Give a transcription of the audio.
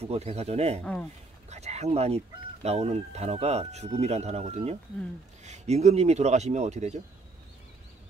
국어 대사전에 가장 많이 나오는 단어가 죽음이란 단어거든요. 임금님이 돌아가시면 어떻게 되죠?